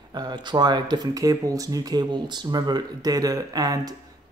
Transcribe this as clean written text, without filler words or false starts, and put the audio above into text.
Try different cables, new cables. Remember, data and